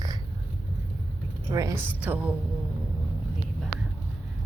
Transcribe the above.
Resto. Diba?